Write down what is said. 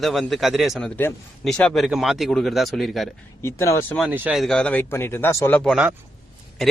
வந்து கதிரேசன் வந்துட்டு நிஷா பேருக்கு மாற்றி கொடுக்குறதா சொல்லியிருக்காரு. இத்தனை வருஷமா நிஷா இதுக்காக தான் வெயிட் பண்ணிட்டு இருந்தா. சொல்ல போனால்